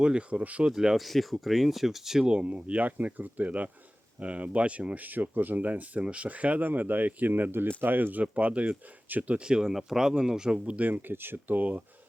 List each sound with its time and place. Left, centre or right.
0.0 s speech: right
0.9 s speech: centre
2.2 s speech: right
4.9 s speech: right
8.2 s speech: right
9.4 s speech: centre
10.7 s speech: right
11.1 s speech: right
11.5 s speech: right